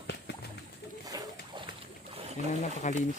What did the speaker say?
Yan ang napakalinis.